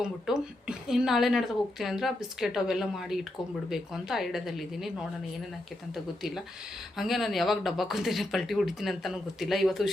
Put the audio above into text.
ಇಟ್ಕೊಂಬಿಟ್ಟು ಇನ್ನು ನಾಳೆ ನಾಡ್ದು ಹೋಗ್ತೀನಿ ಅಂದ್ರೆ ಆ ಬಿಸ್ಕೆಟ್ ಅವೆಲ್ಲ ಮಾಡಿ ಇಟ್ಕೊಂಡ್ಬಿಡ್ಬೇಕು ಅಂತ ಐಡಿಯಾದಲ್ಲಿದ್ದೀನಿ. ನೋಡೋಣ ಏನೇನು ಆಕೈತೆ ಅಂತ ಗೊತ್ತಿಲ್ಲ. ಹಾಗೆ ನಾನು ಯಾವಾಗ ಡಬ್ಬ ಹಾಕೊಂತೀನಿ, ಪಲ್ಟಿ ಹೊಡಿತೀನಿ ಅಂತಲೂ ಗೊತ್ತಿಲ್ಲ. ಇವತ್ತು.